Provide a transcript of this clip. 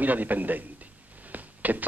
Dipendenti, che